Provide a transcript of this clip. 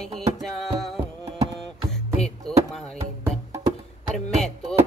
नहीं जाऊं। थे तो मारी अरे मैं तो।